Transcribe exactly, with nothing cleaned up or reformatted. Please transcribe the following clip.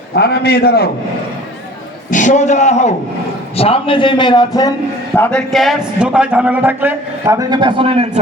আর আমি দাঁড়াও, সোজা হও। সামনে যে মেয়েরা আছেন তাদের ক্যাশ জোতায় ঝামেলা থাকলে তাদেরকে পেছনে নেন।